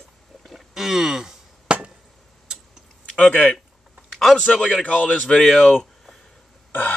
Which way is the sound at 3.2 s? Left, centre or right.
Left.